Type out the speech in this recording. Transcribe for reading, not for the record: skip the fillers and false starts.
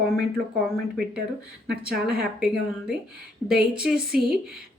కామెంట్లో కామెంట్ పెట్టారు. నాకు చాలా హ్యాపీగా ఉంది. దయచేసి.